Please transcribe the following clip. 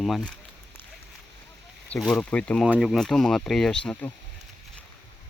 Man. Siguro po itong mga nyug na to, mga 3 years na to.